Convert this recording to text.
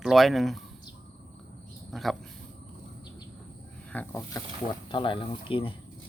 100นะครับ หักออกจากขวดเท่าไหร่แล้วเมื่อกี้นี่